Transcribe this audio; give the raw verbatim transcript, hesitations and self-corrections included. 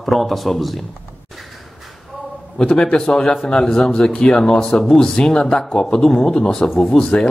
Pronta a sua buzina. Muito bem, pessoal, já finalizamos aqui a nossa buzina da Copa do Mundo, nossa vuvuzela.